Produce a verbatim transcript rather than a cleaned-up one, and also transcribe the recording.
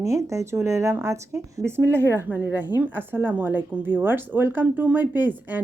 নিয়ে, তাই চলে এলাম আজকে। বিসমিল্লাহির রহমানির রাহিম। আসসালামু আলাইকুম viewers, welcome to my page and.